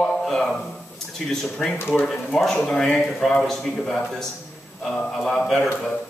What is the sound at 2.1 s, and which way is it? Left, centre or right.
A man's voice, centre.